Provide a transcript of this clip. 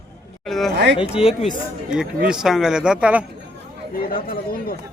याची 21. 21 सांगायला. दाताला?